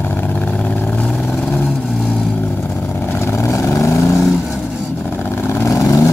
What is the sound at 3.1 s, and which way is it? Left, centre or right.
Vehicle, left.